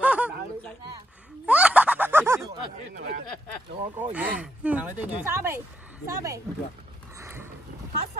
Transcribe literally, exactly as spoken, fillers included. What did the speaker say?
Sabi, sabi.